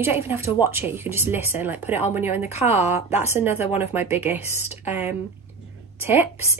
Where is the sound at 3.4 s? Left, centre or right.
Centre.